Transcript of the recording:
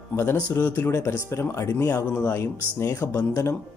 വദനസുരതത്തിലൂടെ പരസ്പരം അടിമയാകുന്നതായും സ്നേഹബന്ധനം